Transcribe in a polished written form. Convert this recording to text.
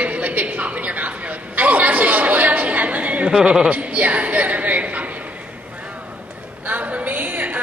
Like they pop in your mouth and you're like, oh, that's a lot of oil. You actually had one? Yeah, they're very poppy. Wow. For me,